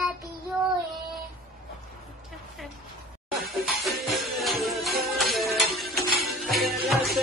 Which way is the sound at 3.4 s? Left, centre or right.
Centre.